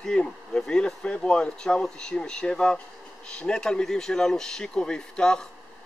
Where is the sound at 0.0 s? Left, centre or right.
Centre.